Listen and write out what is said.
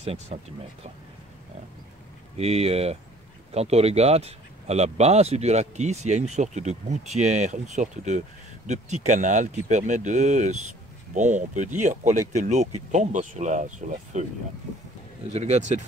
5 cm. Et quand on regarde à la base du rachis, il y a une sorte de gouttière, une sorte de petit canal qui permet de, bon, on peut dire, collecter l'eau qui tombe sur la feuille. Je regarde cette